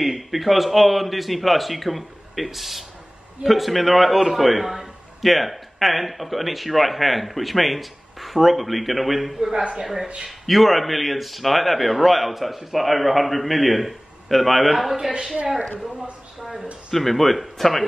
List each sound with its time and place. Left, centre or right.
0.0 s a man's voice: centre
9.5 s speech: right
10.4 s a man's voice: centre
15.0 s speech: right
16.3 s a sound: right
16.9 s a man's voice: centre